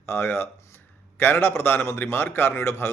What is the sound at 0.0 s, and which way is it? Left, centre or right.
A man's voice, left.